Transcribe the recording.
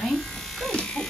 Good.